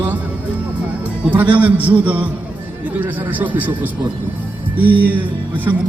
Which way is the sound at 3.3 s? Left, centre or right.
Right.